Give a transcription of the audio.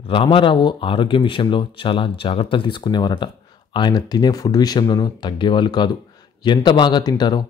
రామారావు ఆరోగ్యం విషయంలో చాలా జాగ్రత్తలు తీసుకునేవారట. ఆయన తినే ఫుడ్ విషయంలోనూ తగ్గేవాళ్ళు కాదు. ఎంత బాగా తింటారో.